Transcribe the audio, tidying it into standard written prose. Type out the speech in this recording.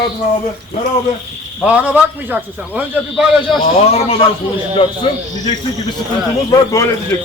Abi. Ver abi. Bağına bakmayacaksın sen. Önce bir barajı aç. Bağırmadan konuşacaksın. Diyeceksin ki bir sıkıntımız var, böyle diyeceksin.